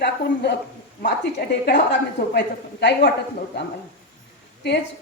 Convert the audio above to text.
टाकून मातीच्या ढेकळावर आम्ही झोपायचं, पण काही वाटत नव्हतं आम्हाला. तेच.